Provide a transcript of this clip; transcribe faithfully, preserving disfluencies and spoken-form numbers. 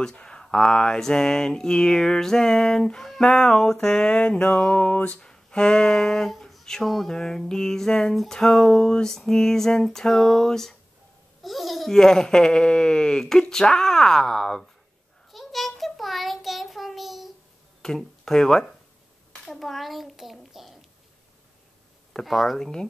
Eyes and ears and mouth and nose, head, shoulder, knees and toes, knees and toes. Yay! Good job! Can you get the bowling game for me? Can play what? The bowling game game. The bowling game?